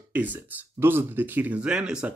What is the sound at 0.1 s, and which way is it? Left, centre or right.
Speech, right.